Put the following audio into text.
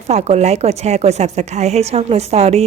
ฝากกดไลค์กดแชร์กด Subscribe ให้ช่องนุชสตอรี่